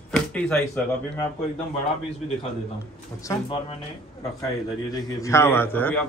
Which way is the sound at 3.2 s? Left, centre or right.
Centre.